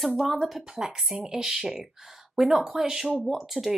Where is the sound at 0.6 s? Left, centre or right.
Centre.